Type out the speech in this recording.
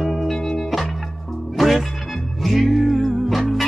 With you.